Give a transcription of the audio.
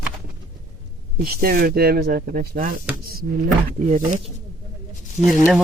İşte ördeğimiz arkadaşlar. Bismillah diyerek yerine.